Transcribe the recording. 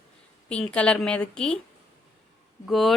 Pink colour మీదకి gold.